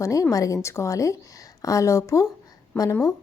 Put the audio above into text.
మరిగించుకోవాలి. ఆలోపు మనము.